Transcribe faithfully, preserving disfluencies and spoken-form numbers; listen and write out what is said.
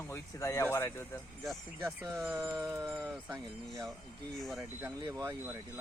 सांगू इच्छिता या व्हरायटीबद्दल? जास्तीत जास्त सांगेल मी या की ही व्हरायटी चांगली आहे बुवा, ही व्हरायटी.